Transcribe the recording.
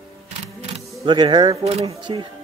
Look at her for me, Chief.